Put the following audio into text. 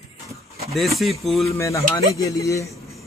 देसी पूल में नहाने के लिए।